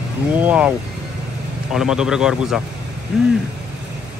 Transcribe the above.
Wow! Ale ma dobrego arbuza.